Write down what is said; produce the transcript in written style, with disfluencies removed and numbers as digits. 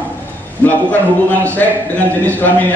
Melakukan hubungan seks dengan jenis kelamin.